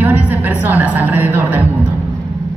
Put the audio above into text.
Millones de personas alrededor del mundo.